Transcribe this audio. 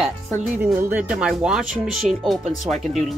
For leaving the lid to my washing machine open so I can do